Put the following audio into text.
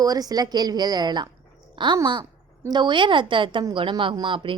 ஒரு சில கேள்விகள் எழலாம். ஆமாம், இந்த உயர் ரத்த அழுத்தம் குணமாகுமா அப்படின்னு.